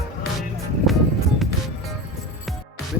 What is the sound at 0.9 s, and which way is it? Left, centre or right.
Music, centre.